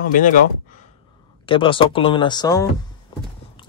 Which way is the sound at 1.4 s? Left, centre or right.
Centre.